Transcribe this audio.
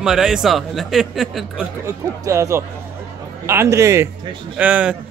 Mal, da ist er. Und guckt da so. André,